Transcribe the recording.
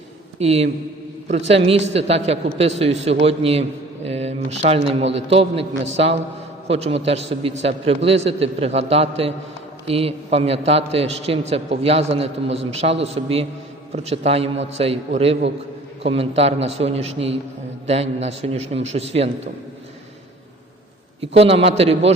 І про це місце, так як описує сьогодні мшальний молитовник, Месал, хочемо теж собі це приблизити, пригадати і пам'ятати, з чим це пов'язане, тому з мшалу собі прочитаємо цей уривок, коментар на сьогоднішній день, на сьогоднішньому свято. Ікона Матері Божої.